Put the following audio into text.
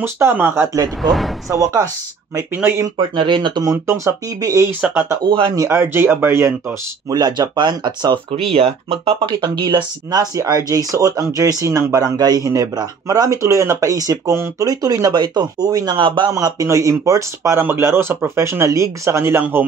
Musta mga ka-atletiko? Sa wakas, may Pinoy import na rin na tumuntong sa PBA sa katauhan ni RJ Abarrientos. Mula Japan at South Korea, magpapakitang gilas na si RJ suot ang jersey ng Barangay Ginebra. Marami tuloy ang napaisip kung tuloy-tuloy na ba ito. Uwi na nga ba ang mga Pinoy imports para maglaro sa professional league sa kanilang home